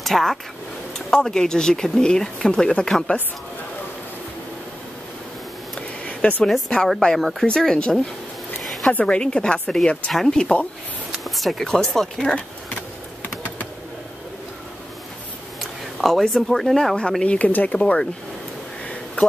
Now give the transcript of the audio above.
Tack, all the gauges you could need, complete with a compass. This one is powered by a Mercruiser engine, has a rating capacity of 10 people. Let's take a close look here. Always important to know how many you can take aboard.